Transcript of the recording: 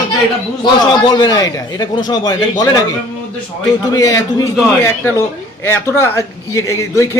এটা বুঝতে কোনো সময় বলবে না, এটা এটা কোনো সময় বলে, এটা বলে নাকি? তো তুমি একটা লোক এতটা ইয়ে দই খেয়ে।